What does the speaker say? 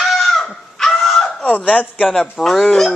Oh, that's gonna bruise.